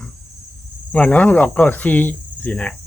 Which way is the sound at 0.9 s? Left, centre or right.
Left.